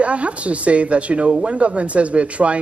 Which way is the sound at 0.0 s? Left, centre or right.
Right.